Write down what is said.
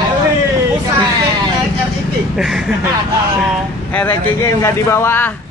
RX nggak dibawa.